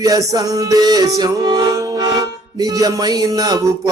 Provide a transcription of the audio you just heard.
సందేశం నిజమైన.